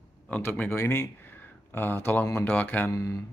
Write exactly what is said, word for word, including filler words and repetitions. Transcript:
Untuk minggu ini, uh, tolong mendoakan.